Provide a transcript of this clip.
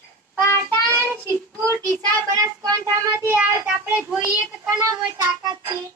પાટણ, સિદ્ધપુર, ડીસા, બનાસકાંઠામાંથી આજ આપણે જોઈએ કે કનામાં તાકાત છે.